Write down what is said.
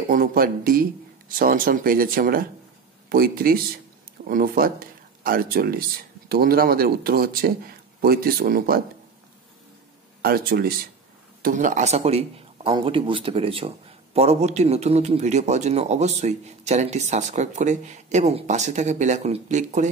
অনুপাত ডি সমান সমান পেয়ে যাচ্ছি আমরা 35 অনুপাত 48। তো বন্ধুরা, আমাদের উত্তর হচ্ছে 35 অনুপাত 48। তো বন্ধুরা, আশা করি অঙ্কটি বুঝতে পেরেছ। পরবর্তী নতুন নতুন ভিডিও পাওয়ার জন্য অবশ্যই চ্যানেলটি সাবস্ক্রাইব করে এবং পাশে থাকা bell icon click করে।